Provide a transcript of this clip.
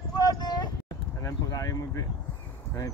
And then put that in with it. And then